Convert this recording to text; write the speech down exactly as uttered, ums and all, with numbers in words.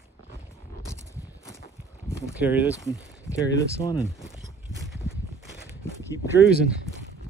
We'll carry this one, carry this one and keep cruising.